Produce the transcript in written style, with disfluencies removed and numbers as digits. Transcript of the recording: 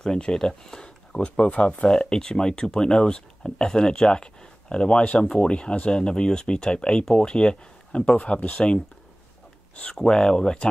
Differentiator. Of course, both have HDMI 2.0s and Ethernet jack. The Y740 has another USB Type A port here, and both have the same square or rectangular.